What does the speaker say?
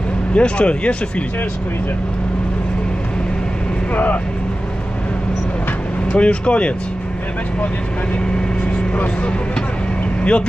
Jeszcze, jeszcze Filip. Ciężko idzie. To już koniec. Weź podjedź, Kazik. I od